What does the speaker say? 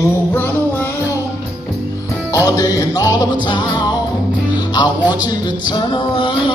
Run around all day and all over town. I want you to turn around.